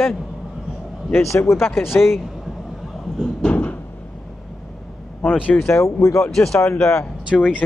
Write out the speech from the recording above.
Then we're back at sea on a Tuesday. We got just under 2 weeks to